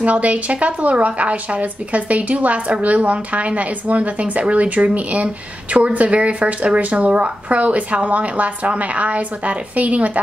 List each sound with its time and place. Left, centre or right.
0.0 s a woman's voice: right